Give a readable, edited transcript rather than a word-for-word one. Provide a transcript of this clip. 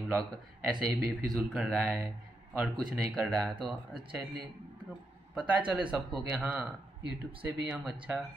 Vlog ऐसे ही बेफिजूल कर रहा है और कुछ नहीं कर रहा है। तो अच्छा, इसलिए पता चले सबको कि हाँ यूट्यूब से भी हम अच्छा।